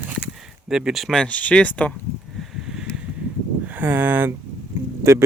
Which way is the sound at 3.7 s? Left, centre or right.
Right.